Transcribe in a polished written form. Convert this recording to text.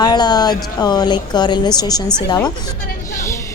Like railway stations ಇದಾವೆ.